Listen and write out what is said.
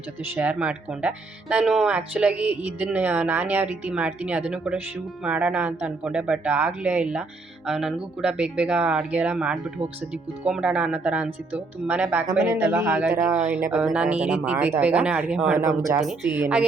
ಜೊತೆ ಶೇರ್ ಮಾಡಿಕೊಂಡೆ. ನಾನು ಆ್ಯಕ್ಚುಲಾಗಿ ಇದನ್ನು ನಾನು ಯಾವ ರೀತಿ ಮಾಡ್ತೀನಿ ಅದನ್ನು ಕೂಡ ಶೂಟ್ ಮಾಡೋಣ ಅಂತ ಅಂದ್ಕೊಂಡೆ, ಬಟ್ ಆಗಲೇ ಇಲ್ಲ. ನನಗೂ ಕೂಡ ಬೇಗ ಬೇಗ ಅಡುಗೆ ಎಲ್ಲ ಮಾಡಿಬಿಟ್ಟು ಹೋಗಿ ಸದ್ಯ ಕುತ್ಕೊಂಬಿಡೋಣ ಅನ್ನೋ ಥರ ಅನಿಸಿತ್ತು. ತುಂಬಾ ಬ್ಯಾಕ್ ಪೇನ್ ಇತ್ತಲ್ವ, ಹಾಗಾಗಿ ನಾನು ಈ ರೀತಿ ಬೇಗ ಬೇಗನೆ ಅಡುಗೆ ನಾವು ಮಾಡ್ಕೊಂಡ್ಬಿಡ್ತೀನಿ. ಜಾಸ್ತಿ. ಹಾಗೆ.